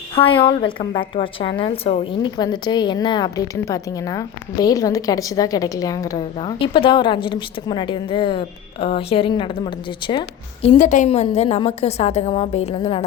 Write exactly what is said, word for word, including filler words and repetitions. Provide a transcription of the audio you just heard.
Hi all, welcome back to our channel. So இன்றைக்கி வந்துட்டு என்ன அப்டேட்டுன்னு பார்த்தீங்கன்னா, பெயில் வந்து கிடைச்சதா கிடைக்கலையாங்கிறது தான். இப்போ தான் ஒரு அஞ்சு நிமிஷத்துக்கு முன்னாடி வந்து ஹியரிங் நடந்து முடிஞ்சிச்சு. இந்த டைம் வந்து நமக்கு சாதகமாக பெயில் வந்து நட.